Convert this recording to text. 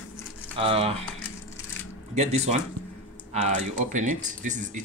Get this one. You open it. This is it.